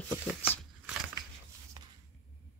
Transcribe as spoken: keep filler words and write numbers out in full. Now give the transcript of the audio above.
Booklets.